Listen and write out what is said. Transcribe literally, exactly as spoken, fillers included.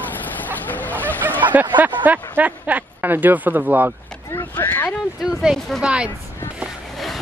Trying to do it for the vlog. I don't do things for vines.